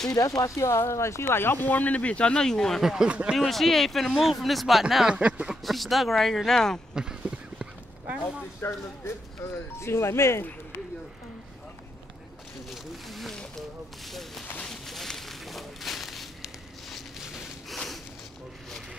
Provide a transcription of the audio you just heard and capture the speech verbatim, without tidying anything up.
See, that's why she all like, she like, y'all warm in the bitch. I know you warm. She, she ain't finna move from this spot now. She stuck right here now. She was like, man.